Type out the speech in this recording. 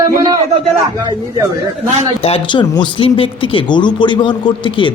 একজন মুসলিম ব্যক্তিকে গরু পরিবহন করতে গিয়ে।